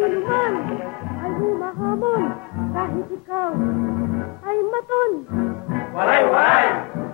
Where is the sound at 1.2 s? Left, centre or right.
Right.